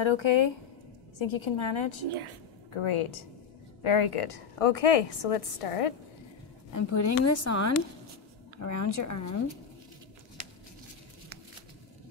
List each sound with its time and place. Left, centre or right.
0.0 s a woman's voice: left
6.7 s a woman's voice: left